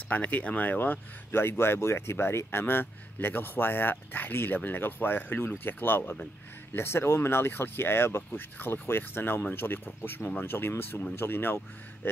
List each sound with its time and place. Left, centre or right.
0.1 s speech: left